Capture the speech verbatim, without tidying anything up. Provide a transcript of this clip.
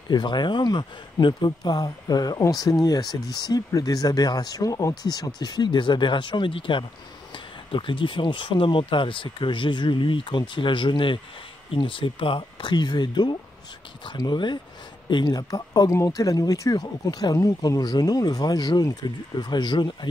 Et vrai homme ne peut pas euh, enseigner à ses disciples des aberrations anti-scientifiques, des aberrations médicales. Donc les différences fondamentales, c'est que Jésus, lui, quand il a jeûné, il ne s'est pas privé d'eau, ce qui est très mauvais, et il n'a pas augmenté la nourriture. Au contraire, nous, quand nous jeûnons, le vrai jeûne, que le vrai jeûne.